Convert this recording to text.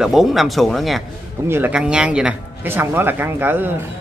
Là 4 5 xuồng đó nha, cũng như là căng ngang vậy nè. Cái sông đó là căng cỡ.